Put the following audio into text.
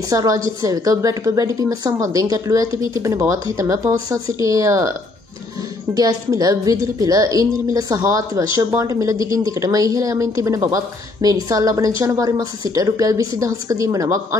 නිසා රාජ්‍ය සේවක වැටුප වැඩිවීම සම්බන්ධයෙන් ගැටලු ඇති වී තිබෙන බවත් හෙතෙම පවසා සිටියේය. ගෑස් මිල, විදුලි බිල, ඉන්ධන මිල සහ අත්‍යවශ්‍ය භාණ්ඩ මිල දිගින් දිගටම ඉහළ යමින් තිබෙන බවත් මේ නිසා ලබන ජනවාරි මස සිට රුපියල් 20,000ක දීමනාවක්.